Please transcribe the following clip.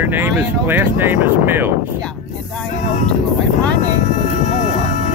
Her name is, last name is Mills. Yeah, and Diane O'Toole. And my name was Moore.